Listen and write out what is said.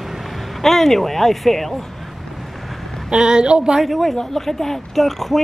Anyway, I fail. And oh, by the way, look at that. The Queen.